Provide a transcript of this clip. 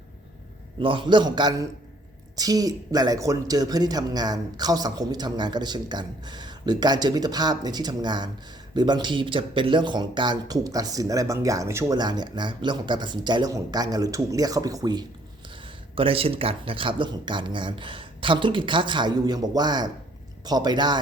เนาะเรื่องของการ ที่หลาย ๆ คนเจอเพื่อนที่ทำงานเข้าสังคมที่ทำงานก็ได้เช่นกัน หรือการเจอมิตรภาพในที่ทำงาน หรือบางทีจะเป็นเรื่องของการถูกตัดสินอะไรบางอย่างในช่วงเวลาเนี่ยนะเรื่องของการตัดสินใจเรื่องของการงานหรือถูกเรียกเข้าไปคุย ก็ได้เช่นกันนะครับ เรื่องของการงานทำธุรกิจค้าขายอยู่ยังบอกว่า พอไปได้